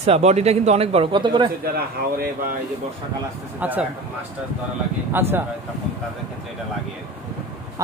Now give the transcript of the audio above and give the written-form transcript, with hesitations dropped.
আচ্ছা, বডিটা কিন্তু অনেক বড়। কত করে? যারা হাওরে বা এই যে বর্ষাকাল আসতেছে, আচ্ছা, এখন মাছ টাছ ধরা লাগে, আচ্ছা, তখন তাদের ক্ষেত্রে এটা লাগে আর কি।